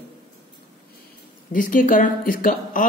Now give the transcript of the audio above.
जिसके कारण इसका।